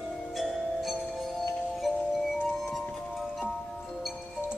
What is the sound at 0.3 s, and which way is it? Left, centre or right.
Music, centre.